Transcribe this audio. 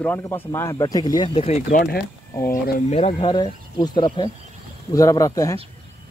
Ground के पास हम आए हैं बैठने के लिए। देख रहे हैं ग्राउंड है और मेरा घर है उस तरफ है, उधर अब रहते हैं।